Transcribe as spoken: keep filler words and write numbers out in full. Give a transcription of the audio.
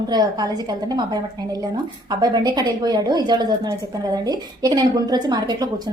కాలేజీకి వెళ్తుంటే మా అబ్బాయి మటు నేను వెళ్ళాను. అబ్బాయి బండి కట్ట వెళ్ళిపోయాడు, విజయవాడలో చదువుతున్నాడని చెప్పాను కదండి. ఇక నేను గుంటూరు వచ్చి మార్కెట్లో కూర్చున్నాను.